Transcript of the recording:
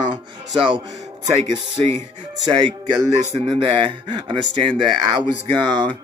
So take a seat, take a listen to that. Understand that I was gone.